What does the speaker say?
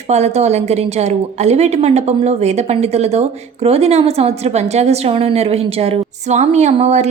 పుష్పాలతో అలంకరించారు. అలివేటి మండపంలో వేద పండితులతో క్రోధినామ సంవత్సర పంచాంగ శ్రవణం నిర్వహించారు. స్వామి అమ్మవార్ల.